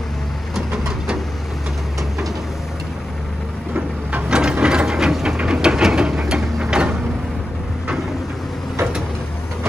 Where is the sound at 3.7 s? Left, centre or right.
Right.